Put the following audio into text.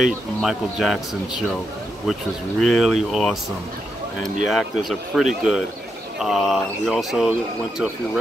Michael Jackson show, which was really awesome, and the actors are pretty good. We also went to a few.